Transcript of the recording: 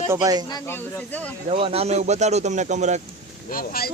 તો ભાઈ જવા નાનું એવું બતાડું તમને કમરક.